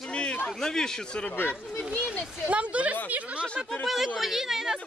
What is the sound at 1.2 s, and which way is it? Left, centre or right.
Speech, left.